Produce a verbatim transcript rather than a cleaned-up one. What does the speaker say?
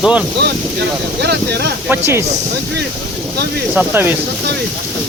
दोन. दोन, तेरा, तेरा. पच्चीस. पंचवीस, सव्वीस. सत्तावीस. सत्तावीस.